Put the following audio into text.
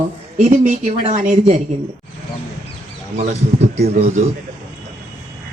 ఇది మీకు ఇవ్వడం అనేది జరిగింది. రామలక్ష్మి పుట్టినరోజు.